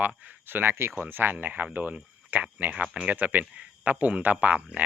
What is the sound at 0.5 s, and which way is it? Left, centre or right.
Speech, right.